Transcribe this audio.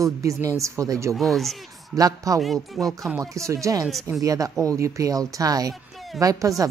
Business for the Jogos. Black Power will welcome Wakiso Giants in the other all UPL tie. Vipers have